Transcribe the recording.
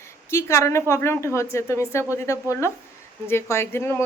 কি কারণে প্রবলেমটা হচ্ছে। তো মিস্টার প্রতিদেব বললো যে কয়েকদিনের মধ্যে।